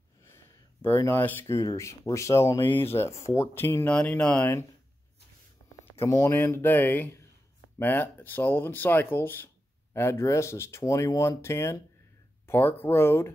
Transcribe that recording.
Very nice scooters. We're selling these at $14.99. Come on in today. Matt at Sullivan Cycles. Address is 2110 Park Road.